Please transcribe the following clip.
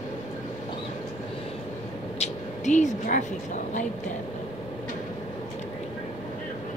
These graphics, I like that though.